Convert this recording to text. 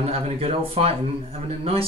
Having a good old fight and having a nice